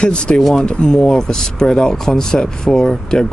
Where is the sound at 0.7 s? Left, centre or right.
Centre.